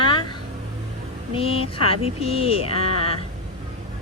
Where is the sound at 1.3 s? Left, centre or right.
Centre.